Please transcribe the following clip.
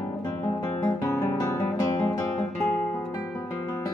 (no speech)